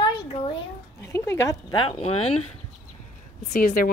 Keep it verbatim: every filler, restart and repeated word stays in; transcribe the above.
Already go there? I think we got that one. Let's see, is there one?